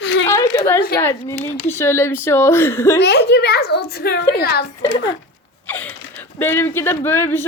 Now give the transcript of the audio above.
Arkadaşlar, Nil'inki şöyle bir şey olmuş. Benimki biraz oturmuş aslında. Benimki de böyle bir şey.